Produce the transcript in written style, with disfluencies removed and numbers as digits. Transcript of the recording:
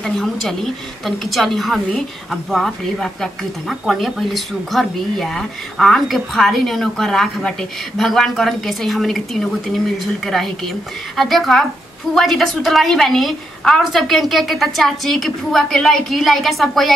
तनी हमू चली तनी कि चली हमी। आ बाप रे बाप का कितना कन्या पहिले सुघर बिया, आम के फारी नैनो ओकर राख बाटे। भगवान करन कैसे हमनी के तीनों गो तनी मिलजुल के रहे के। आ देख फुआ जी त सुतला ही बानी, और सब के त चाची के फुआ के लड़की लड़का सब कोई।